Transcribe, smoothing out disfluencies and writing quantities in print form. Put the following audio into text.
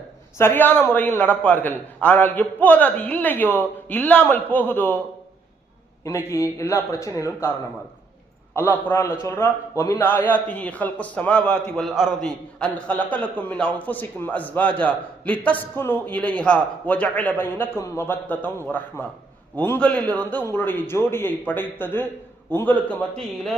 சரியான முறையில் நடப்பார்கள். ஆனால் எப்போது அது இல்லையோ, இல்லாமல் போகுதோ, இன்னைக்கு எல்லா பிரச்சனைகளும் காரணமா இருக்கும். அல்லாஹ் குர்ஆன்ல சொல்றான், வமின் ஆயாத்திஹி ஹல்குஸ் ஸமாவாதி வல் அர்தி அன் ஹலக லக்கும் மின் அன்ஃபுசிக்கும் அஸ்வாஜா லிதஸ்குனு இலைஹா வஜஅல பைனக்கும் மவத்தத்தன் வரஹ்மா. உங்களிலிருந்து உங்களுடைய ஜோடியை படைத்தது, உங்களுக்கு மத்தியில.